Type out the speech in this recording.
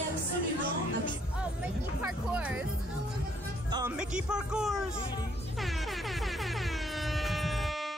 Oh, Mickey Parkours. Oh, Mickey Parkours!